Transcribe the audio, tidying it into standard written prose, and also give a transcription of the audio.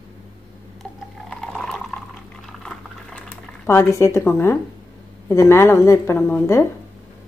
பாதி சேர்த்துக்கோங்க. இது மேலே வந்து இப்போ நம்ம வந்து